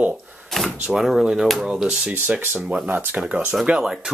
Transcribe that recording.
So I don't really know where all this C6 and whatnot's going to go. So I've got like two.